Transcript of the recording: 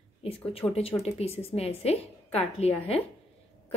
इसको छोटे छोटे पीसेस में ऐसे काट लिया है।